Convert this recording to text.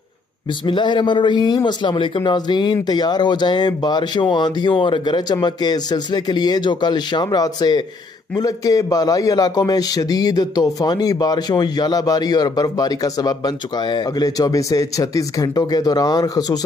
बिस्मिल्लाहिर्रहमानिर्रहीम। अस्सलाम वालेकुम नाज़रीन, तैयार हो जाएं बारिशों, आंधियों और गरज चमक के सिलसिले के लिए जो कल शाम रात से मुल्क के बालाई इलाकों में शदीद तूफ़ानी बारिशों, यालाबारी और बर्फ़बारी का सबब बन चुका है। अगले 24 से 36 घंटों के दौरान खसूसन।